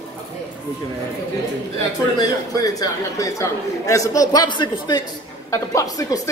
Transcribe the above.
We can add. Yeah, 20 minutes, you got plenty of time. You got plenty of time. And some more popsicle sticks. At the popsicle stick.